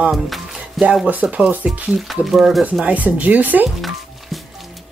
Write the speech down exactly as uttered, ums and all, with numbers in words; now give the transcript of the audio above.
Um, that was supposed to keep the burgers nice and juicy.